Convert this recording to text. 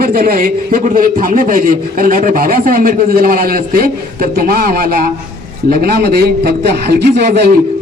चालू आहे, हे कुठेतरी थांबलं पाहिजे. कारण डॉक्टर बाबासाहेब आंबेडकर जर जन्माला आले नसते तर तुम्हा आम्हाला लग्नामध्ये फक्त हलगीच वाजावी.